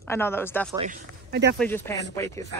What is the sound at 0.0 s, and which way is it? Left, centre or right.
Speech, centre.